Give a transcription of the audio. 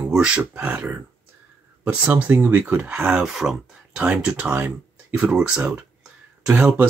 Worship pattern, but something we could have from time to time, if it works out, to help us.